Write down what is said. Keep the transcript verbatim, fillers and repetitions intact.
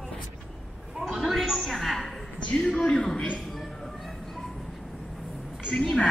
この列車はじゅうご両です。次は。